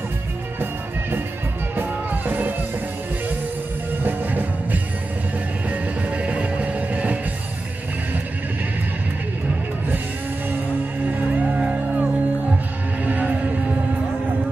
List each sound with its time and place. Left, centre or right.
1.8 s music: right
4.0 s music: right
5.7 s music: right
11.3 s music: right